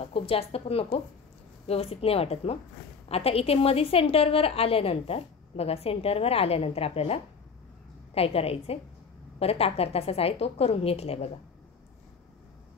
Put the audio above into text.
खूप जास्त पण नको, व्यवस्थित नाही वाटत मग. आता इथे मध्ये सेंटरवर आल्यानंतर बघा, सेंटरवर आल्यानंतर आपल्याला काय करायचं आहे, परत आकार तसाच आहे तो करून घेतला आहे बघा.